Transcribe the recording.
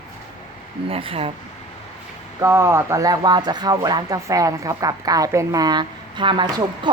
นะครับ ก็ตอนแรกว่าจะเข้าร้านกาแฟนะครับกลับกลายเป็นมาพามาชม